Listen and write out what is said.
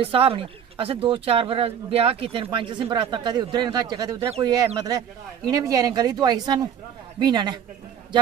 स्हाब निं। असें दो चार बार ब्याह् कीते न, पंज, असें बरातां कदें उद्धरै नखाचै, कदें उद्धरै, कोई है मतलब इ'नें बचैरें गली दोआई ही सानूं बीना ने।